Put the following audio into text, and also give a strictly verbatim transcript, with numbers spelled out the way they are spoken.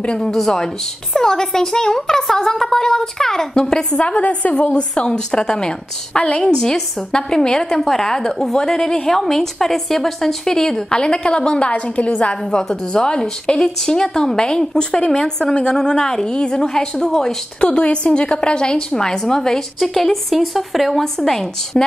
Um dos olhos. Que se não houve acidente nenhum, era só usar um tapa-olho logo de cara. Não precisava dessa evolução dos tratamentos. Além disso, na primeira temporada, o Voller ele realmente parecia bastante ferido. Além daquela bandagem que ele usava em volta dos olhos, ele tinha também uns ferimentos, se eu não me engano, no nariz e no resto do rosto. Tudo isso indica pra gente, mais uma vez, de que ele sim sofreu um acidente.